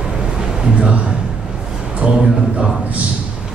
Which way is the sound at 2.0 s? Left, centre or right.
Right.